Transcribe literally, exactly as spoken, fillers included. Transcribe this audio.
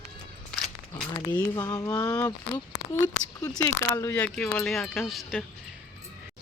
আরে বাবা, পুরো কুচকুচে কালো যাকে বলে আকাশটা।